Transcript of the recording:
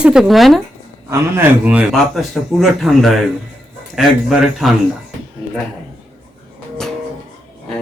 সাথে ঘুমায় না? আমি না ঘুমাই, বাতাসটা পুরো ঠান্ডা হয়ে গেল, একবারে ঠান্ডা।